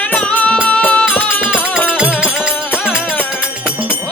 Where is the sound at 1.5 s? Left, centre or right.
Centre.